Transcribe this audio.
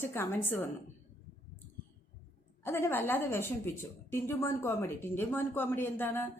Comments വന്നു. അതെന്നെ വല്ലാതെ വിഷമിപ്പിച്ചു. ടിന്റുമോൻ കോമഡി, ടിന്റുമോൻ കോമഡി എന്താണ്?